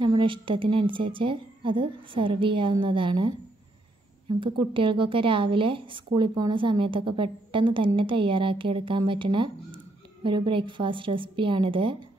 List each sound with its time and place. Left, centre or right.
0.0 s speech: centre
4.4 s speech: centre